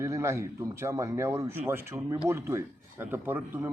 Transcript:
नाही. तुमच्या म्हणण्यावर विश्वास ठेवून मी बोलतोय, नाही तर परत तुम्ही.